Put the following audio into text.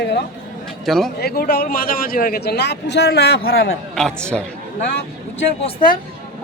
কেন? এই গরুটা ওর মাঝামাঝি হয়ে গেছে, না পুষার না ফার্মের। আচ্ছা। না বুঝছেন বস্তার।